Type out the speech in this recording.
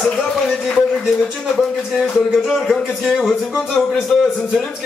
Заповедей Божьих, 9 чинов ангельских, столько же архангельских, 8 концев у креста, 7 вселенских.